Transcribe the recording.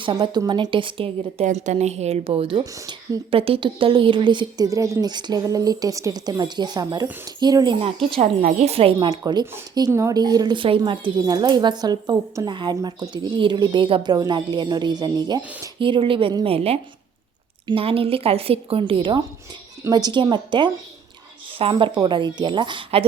ಸಾಂಬಾರು ತುಂಬಾ ಟೇಸ್ಟಿಯಾಗಿರುತ್ತೆ ಅಂತಲೇ ಹೇಳ್ಬೋದು. ಪ್ರತಿ ತುತ್ತಲ್ಲೂ ಈರುಳ್ಳಿ ಸಿಗ್ತಿದ್ರೆ ಅದು ನೆಕ್ಸ್ಟ್ ಲೆವೆಲಲ್ಲಿ ಟೇಸ್ಟ್ ಇರುತ್ತೆ ಮಜ್ಜಿಗೆ ಸಾಂಬಾರು. ಈರುಳ್ಳಿನ ಹಾಕಿ ಚೆನ್ನಾಗಿ ಫ್ರೈ ಮಾಡ್ಕೊಳ್ಳಿ. ಈಗ ನೋಡಿ, ಈರುಳ್ಳಿ ಫ್ರೈ ಮಾಡ್ತಿದ್ದೀನಲ್ವ, ಇವಾಗ ಸ್ವಲ್ಪ ಉಪ್ಪನ್ನ ಆ್ಯಡ್ ಮಾಡ್ಕೊತಿದ್ದೀನಿ, ಈರುಳ್ಳಿ ಬೇಗ ಬ್ರೌನ್ ಆಗಲಿ ಅನ್ನೋ ರೀಸನ್ನಿಗೆ. ಈರುಳ್ಳಿ ಬೆಂದಮೇಲೆ ನಾನಿಲ್ಲಿ ಕಲಸಿಟ್ಕೊಂಡಿರೋ ಮಜ್ಜಿಗೆ ಮತ್ತು ಸಾಂಬಾರು ಪೌಡರ್ ಇದೆಯಲ್ಲ, ಅದು.